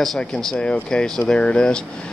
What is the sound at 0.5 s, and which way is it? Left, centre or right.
Speech, left.